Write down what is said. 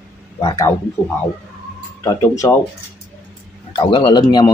Và cậu cũng phù hộ cho trúng số. Cậu rất là linh nha mọi.